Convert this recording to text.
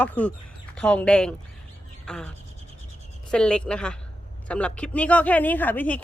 ก็คือทองแดง เส้นเล็กนะคะ สำหรับคลิปนี้ก็แค่นี้ค่ะวิธี